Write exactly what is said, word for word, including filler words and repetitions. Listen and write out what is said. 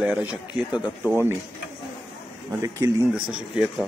Galera, a jaqueta da Tommy. Olha que linda essa jaqueta.